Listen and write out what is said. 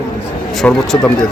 সর্বোচ্চ দাম দিয়ে।